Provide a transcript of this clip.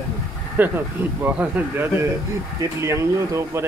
บ่ เดี๋ยวสิติดเหลืองยูทูบบ่ไ